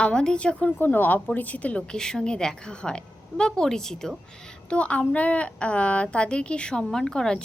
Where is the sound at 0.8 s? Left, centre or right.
Left.